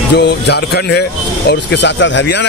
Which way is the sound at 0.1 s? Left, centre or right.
Left.